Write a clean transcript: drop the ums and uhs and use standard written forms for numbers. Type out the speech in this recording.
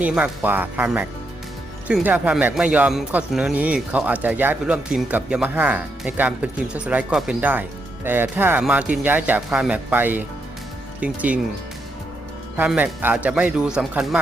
นี่มากกว่าพราแม็ก ซึ่งถ้าพราแม็กไม่ยอมข้อเสนอนี้เขาอาจจะย้ายไปร่วมทีมกับยามาฮ่าในการเป็นทีม satellite ก็เป็นได้ แต่ถ้ามาร์ตินย้ายจากพราแม็กไป จริงๆพราแม็กอาจจะไม่ดูสำคัญมาก